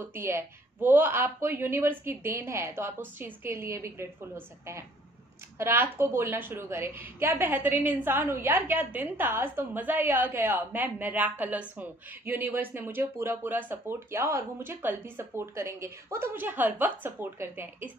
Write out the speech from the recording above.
होती है, वो आपको यूनिवर्स की देन है, तो आप उस चीज़ के लिए भी ग्रेटफुल हो सकते हैं। रात को बोलना शुरू करें, क्या बेहतरीन इंसान हूँ यार, क्या दिन था आज, तो मज़ा ही आ गया, मैं मिरेकुलस हूँ, यूनिवर्स ने मुझे पूरा पूरा सपोर्ट किया और वो मुझे कल भी सपोर्ट करेंगे, वो तो मुझे हर वक्त सपोर्ट करते हैं। इस